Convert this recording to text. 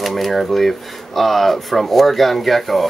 them in here, I believe, from Oregon Gecko.